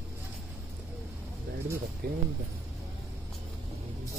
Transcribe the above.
बैठ भी सकते हैं।